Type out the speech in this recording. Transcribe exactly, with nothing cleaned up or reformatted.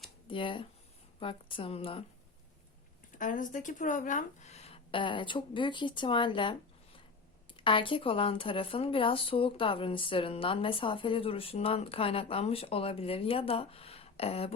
Diye baktığımda aranızdaki problem e, çok büyük ihtimalle erkek olan tarafın biraz soğuk davranışlarından, mesafeli duruşundan kaynaklanmış olabilir ya da e,